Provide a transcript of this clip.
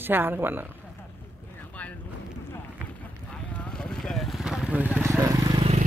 Xa đó các bạn ạ. Hơi xa.